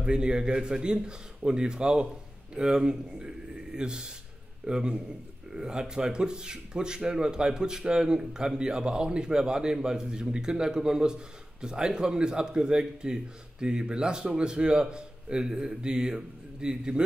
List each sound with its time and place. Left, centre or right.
0.0 s speech: centre